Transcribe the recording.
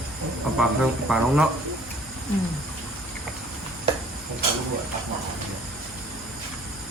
เอาปลาเครื่องปลาลงเนาะ อืม